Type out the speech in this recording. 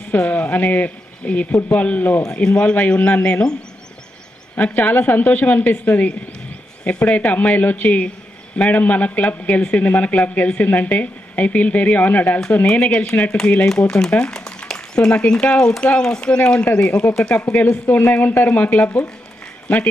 అనే ఈ ఫుట్బాల్లో ఇన్వాల్వ్ అయి ఉన్నాను నేను. నాకు చాలా సంతోషం అనిపిస్తుంది ఎప్పుడైతే అమ్మాయిలు వచ్చి మేడం మన క్లబ్ గెలిచింది, మన club గెలిచిందంటే I feel very honoured also. నేనే గెలిచినట్టు ఫీల్ అయిపోతుంటా. సో నాకు ఇంకా ఉత్సాహం వస్తూనే ఉంటుంది. ఒక్కొక్క కప్పు గెలుస్తూనే ఉంటారు మా క్లబ్. నాకు.